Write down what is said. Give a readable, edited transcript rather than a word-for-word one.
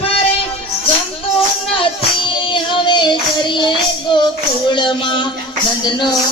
મારે ગમતું નથી હવે જરીએ ગોકુળમાં. નંદનો.